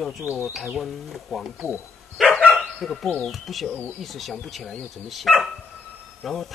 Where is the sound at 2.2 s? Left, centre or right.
Centre.